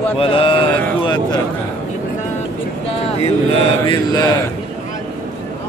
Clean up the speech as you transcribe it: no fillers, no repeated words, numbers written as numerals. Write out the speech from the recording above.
Wala quwata illa billah.